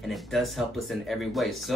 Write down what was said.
And it does help us in every way. So